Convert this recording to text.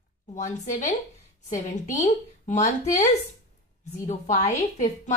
1 7 17. Month is 05, fifth month.